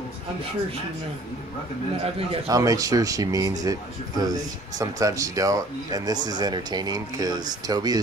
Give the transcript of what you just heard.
I'm sure she meant it. I think that's I'll make sure she means it, because sometimes she don't. And this is entertaining because Toby is.